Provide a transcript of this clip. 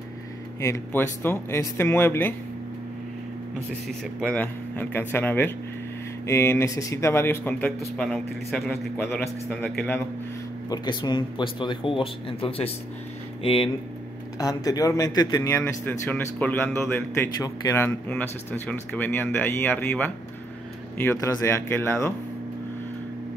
El puesto, este mueble, no sé si se pueda alcanzar a ver, necesita varios contactos para utilizar las licuadoras que están de aquel lado, porque es un puesto de jugos. Entonces, anteriormente tenían extensiones colgando del techo, que eran unas extensiones que venían de ahí arriba y otras de aquel lado.